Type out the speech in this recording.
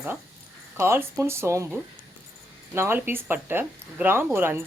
1/4 spoon சோம்பு, 4 piece பட்டை, கிராம்பு ஒரு 5.